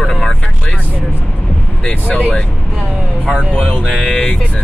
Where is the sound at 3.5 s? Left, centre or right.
Left.